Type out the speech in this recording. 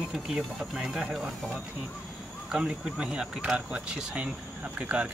क्योंकि ये बहुत महंगा है और बहुत ही कम लिक्विड में ही आपकी कार को अच्छी शाइन आपके कार।